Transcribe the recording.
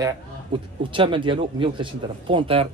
والثمن ديالو 130 درهم. Panthère.